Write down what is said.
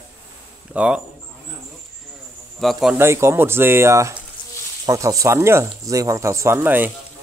Đó. Và còn đây có một dề hoàng thảo xoắn nhá. Dề hoàng thảo xoắn này.